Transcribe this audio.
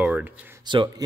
Forward. So.